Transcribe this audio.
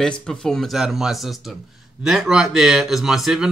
Best performance out of my system. That right there is my 7.